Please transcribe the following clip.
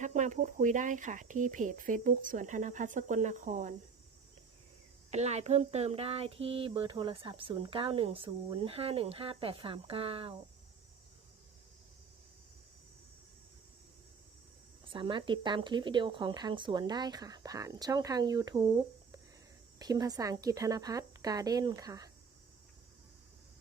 ทักมาพูดคุยได้ค่ะ ที่เพจ Facebook สวนธนภัทรสกลนคร แอดไลน์เพิ่มเติมได้ที่เบอร์โทรศัพท์ 0910515839 สามารถติดตามคลิปวิดีโอของทางสวนได้ค่ะ ผ่านช่องทาง YouTube พิมพ์ภาษาอังกฤษธนภัทรการ์เด้นค่ะ